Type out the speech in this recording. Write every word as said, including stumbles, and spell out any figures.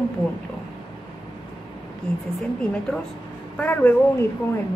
Un punto, quince centímetros, para luego unir con el